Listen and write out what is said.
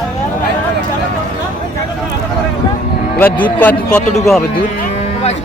এবার দুধ কতটুকু হবে দুধ?